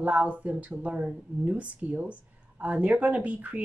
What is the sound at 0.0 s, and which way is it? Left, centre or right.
Speech, centre.